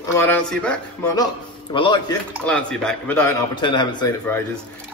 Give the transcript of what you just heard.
I might answer you back, might not. If I like you, I'll answer you back. If I don't, I'll pretend I haven't seen it for ages.